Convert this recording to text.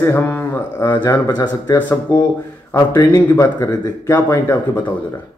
हम जान बचा सकते हैं। और सबको आप ट्रेनिंग की बात कर रहे थे, क्या पॉइंट है आपके, बताओ जरा।